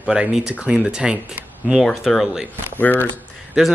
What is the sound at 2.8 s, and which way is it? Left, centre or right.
Speech, left.